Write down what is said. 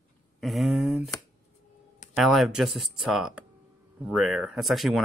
And Ally of Justice Top. Rare. That's actually one